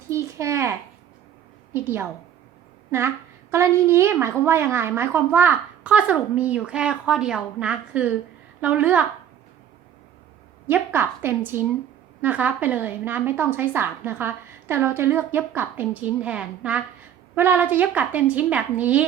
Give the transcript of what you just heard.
ที่แค่ นิดเดียว นะกรณีนี้หมายความว่ายังไง หมายความว่าข้อสรุปมีอยู่แค่ข้อเดียวนะ คือเราเลือก เย็บกลับเต็มชิ้นนะคะ ไปเลยนะไม่ต้องใช้สาบนะคะ แต่เราจะเลือกเย็บกลับเต็มชิ้นแทนนะ เวลาเราจะเย็บกลับเต็มชิ้นแบบนี้